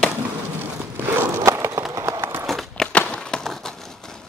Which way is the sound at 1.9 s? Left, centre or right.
Right.